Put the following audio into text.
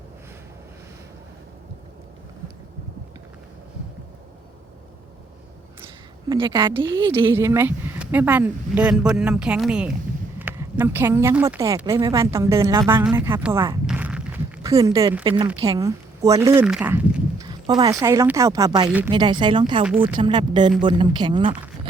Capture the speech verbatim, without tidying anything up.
บรรยากาศดีดีเห็นไหมแม่บ้านเดินบนน้ำแข็งนี่ น้ำแข็งยังบ่แตกเลยแม่บ้านต้องเดินระวังนะคะ เพราะว่า พื้นเดินเป็นน้ำแข็งกลัวลื่นค่ะ เพราะว่าใส่รองเท้าผ้าใบไม่ได้ใส่รองเท้าบูทสำหรับเดินบนน้ำแข็งเนาะ